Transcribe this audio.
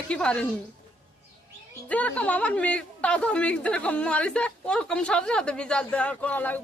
কি পারেনি, যেরকম আমার মেয়ে তাজা মেয়ে যেরকম মারিছে ওরকম সাথে সাথে বিচার দেওয়া করা লাগবে।